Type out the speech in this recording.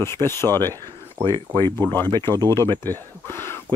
Spessore coi bulloni, perciò ho dovuto mettere.